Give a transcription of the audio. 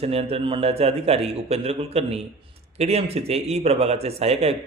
नियंत्रण मंडळाचे अधिकारी उपेंद्र कुलकर्णी, केडीएमसीचे ई प्रभागाचे सहाय्यक आयुक्त.